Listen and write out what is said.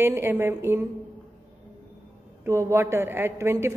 10 mm in to a water at 25.